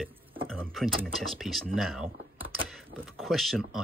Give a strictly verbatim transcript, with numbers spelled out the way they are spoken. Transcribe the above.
And I'm printing a test piece now, but the question I